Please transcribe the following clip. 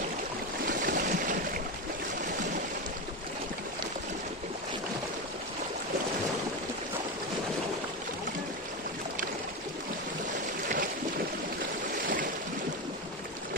(no speech)